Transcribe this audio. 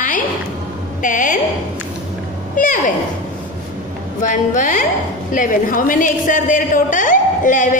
9, 10, 11. 1, 1, 11. How many eggs are there total? 11.